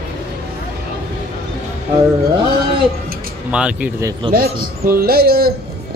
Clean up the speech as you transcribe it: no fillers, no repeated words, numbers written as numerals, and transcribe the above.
Alright. Market دیکھ لو تسیں۔ Next player.